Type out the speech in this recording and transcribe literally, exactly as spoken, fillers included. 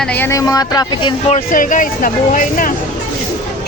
Ayan na yung mga traffic enforcer, guys. Nabuhay na.